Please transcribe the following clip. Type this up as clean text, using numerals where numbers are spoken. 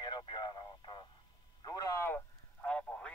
Nerobia, no to Dural alebo.